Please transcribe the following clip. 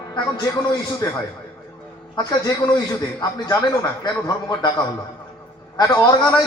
এখন যে কোনো ইস্যুতে হয়, আজকাল যে কোনো ইস্যুতে আপনি জানেনও না কেন ধর্মঘট ডাকা হলো। একটা অর্গানাইজ।